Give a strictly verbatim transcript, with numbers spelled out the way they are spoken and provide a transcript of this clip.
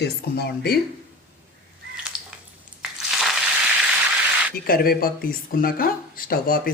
చేసుకుందామండి. ఈ కరివేపాకు తీసుకున్నాక స్టవ్ ఆపేసి.